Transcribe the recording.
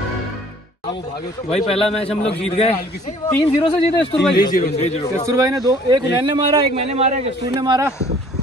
भाई पहला मैच हम लोग जीत गए, 3-0 से जीते। जस्तूर भाई, जस्तूर भाई ने दो, एक हुनैन ने मारा, एक मैंने मारा, एक जस्तूर ने मारा।